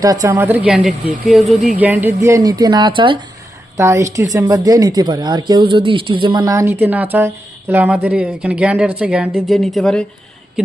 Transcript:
এটা হচ্ছে আমাদের গ্যান্ডেড দিয়ে। কেউ যদি গ্যান্ডেড দিয়ে নিতে না চায় তা স্টিল চেম্বার দিয়ে নিতে পারে। আর কেউ যদি স্টিল চেম্বার না নিতে না চায় তাহলে আমাদের এখানে গ্যান্ডেড আছে, গ্যান্ডেড দিয়ে নিতে পারে।